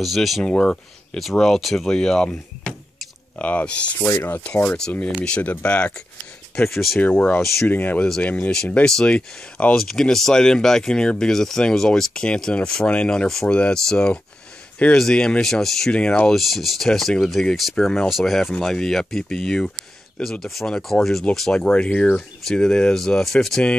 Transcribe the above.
Position where it's relatively straight on a target. So let me show the back pictures here where I was shooting at with this ammunition. Basically, I was getting it sighted in back in here because the thing was always canting in the front end under for that. So here's the ammunition I was shooting at. I was just testing with the experimental stuff I have from like the PPU. This is what the front of the cartridge looks like right here. See that it has 15.